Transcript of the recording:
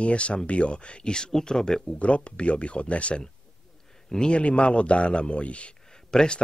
Nijesam bio, iz utrobe u grob bio bih odnesen. Nije li malo dana mojih?